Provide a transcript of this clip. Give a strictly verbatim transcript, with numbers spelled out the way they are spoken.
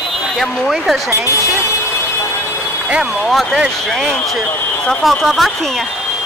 Que é muita gente. É moto, é gente. Só faltou a vaquinha.